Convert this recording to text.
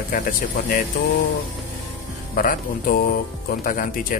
Receivernya itu berat untuk gonta-ganti.